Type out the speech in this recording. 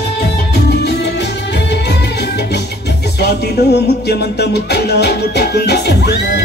స్వాతిలో Mutyamantha ముద్దులా ముట్టుకుంది సంధ్యవా.